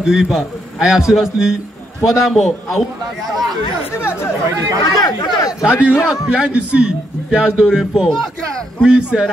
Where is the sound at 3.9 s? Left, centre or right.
Left.